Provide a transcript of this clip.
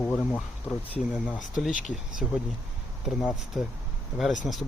Говоримо про ціни на столічки. Сьогодні 13 вересня.